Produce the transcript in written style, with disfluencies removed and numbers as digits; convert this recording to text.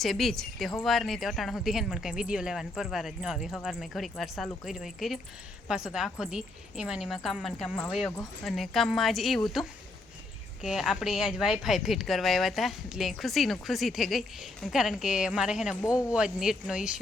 છે બીચ તે હવારની તે અટાણા સુધી હે ને મને કંઈ વિડીયો લેવાની પરવાર જ ન આવી. હવાર મેં ઘડીક વાર ચાલુ કર્યો એ કર્યો, પાછો તો આખો દી એમાં ને એમાં કામમાં ને કામમાં વયો ગયો. અને કામમાં આજે એવું હતું કે આપણે આજ વાઈફાઈ ફિટ કરવા આવ્યા હતા, એટલે ખુશીનું ખુશી થઈ ગઈ, કારણ કે મારે હેને બહુ જ નેટનો ઇસ્યુ.